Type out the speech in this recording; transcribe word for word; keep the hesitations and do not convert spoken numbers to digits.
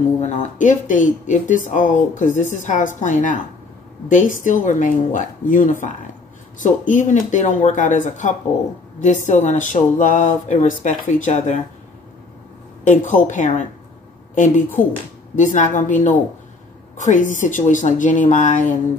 Moving on. If they, if this all, because this is how it's playing out, they still remain what? Unified. So even if they don't work out as a couple, they're still gonna show love and respect for each other and co-parent and be cool. There's not gonna be no crazy situation like Jeannie Mai and